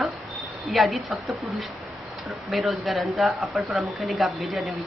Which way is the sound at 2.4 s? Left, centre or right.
Centre.